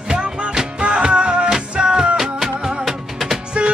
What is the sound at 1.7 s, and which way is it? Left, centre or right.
Music, right.